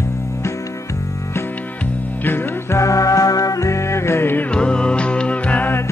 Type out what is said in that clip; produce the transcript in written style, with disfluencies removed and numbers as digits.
ᑐᓵᓕᕆᕗᖓ.